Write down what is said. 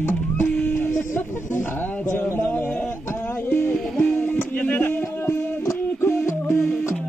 आज माया आएन।